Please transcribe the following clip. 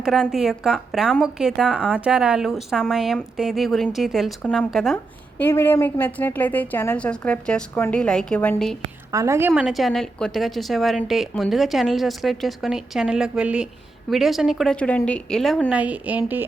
సంక్రాంతి యొక్క ప్రాముఖ్యత, ఆచారాలు, సమయం, తేదీ గురించి తెలుసుకున్నాం కదా. ఈ వీడియో మీకు నచ్చినట్లయితే ఛానల్ సబ్స్క్రైబ్ చేసుకోండి, లైక్ ఇవ్వండి. అలాగే మన ఛానల్ కొత్తగా చూసేవారంటే ముందుగా ఛానల్ సబ్స్క్రైబ్ చేసుకొని ఛానల్లోకి వెళ్ళి వీడియోస్ అన్నీ కూడా చూడండి, ఎలా ఉన్నాయి ఏంటి.